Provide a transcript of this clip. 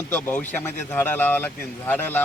तो भविष्यामध्ये झाडं लावावं लागतील, झाडं लावा.